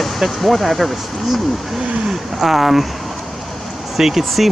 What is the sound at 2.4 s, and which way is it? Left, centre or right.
Speech, centre.